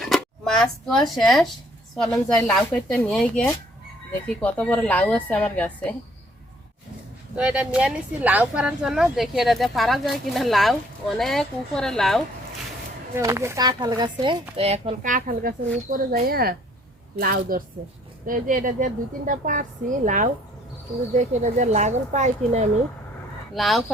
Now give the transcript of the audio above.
মাছ ধোয়া শেষ, চলেন যাই লাউ কেটে নিয়ে গিয়ে দেখি কত বড় লাউ আছে আমার গাছে। তো এটা নিয়ে নিছি লাউ পাড়ার জন্য, দেখি এটা দিয়ে পারা যায় কিনা লাউ। অনেক উপরে লাউ, ওই যে কাঁঠাল গাছে। তো এখন কাঁঠাল গাছের উপরে যাইয়া লাউ ধরছে। তো এই যে এটা দিয়ে দুই তিনটা পারছি লাউ, কিন্তু দেখি এটা দিয়ে লাগল পাই কিনা আমি লাউ।